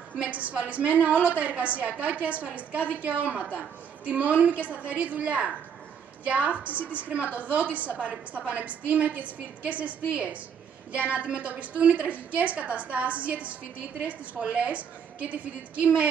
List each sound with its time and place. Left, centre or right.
0.1 s a woman's voice: right